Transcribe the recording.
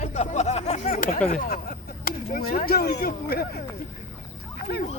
저까지. 손자 이게 뭐야?